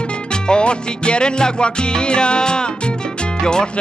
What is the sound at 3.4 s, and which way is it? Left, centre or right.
Speech, left.